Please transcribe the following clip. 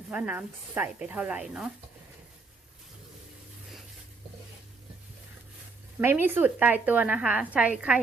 ว่าน้ำใส่ไปเท่าไหร่เนาะ ไม่มีสูตรตายตัวนะคะ ใช้ใคร